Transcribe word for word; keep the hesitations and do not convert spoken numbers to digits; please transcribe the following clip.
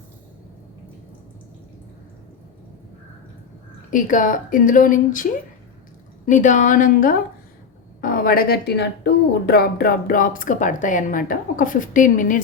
ఇక ఇందులో నుంచి నిదానంగా వడగట్టినట్టు డ్రాప్ డ్రాప్ డ్రాప్స్గా పడతాయి అన్నమాట. ఒక ఫిఫ్టీన్ మినిట్స్.